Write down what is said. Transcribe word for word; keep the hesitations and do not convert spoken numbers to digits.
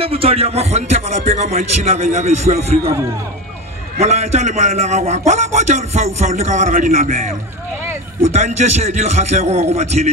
Motswadi ya makgonthe malapeng a mantši nageng ya gešo ya Afrika Borwa. Molaetša le maele a gago a kwalakwatša lefaufau le ka gare ga dinamelo. O tantše šedi le kgahlego go batheeletši.